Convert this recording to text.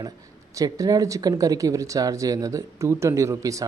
Chettinad chicken കറിക്ക് ഇവർ charge ചെയ്യുന്നത് 220 റുപ്പീസാണ്.